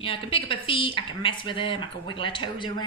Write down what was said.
You know, I can pick up her feet, I can mess with them, I can wiggle her toes around.